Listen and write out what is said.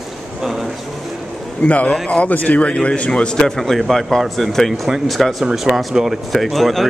No, all this deregulation was definitely a bipartisan thing. Clinton's got some responsibility to take for it. The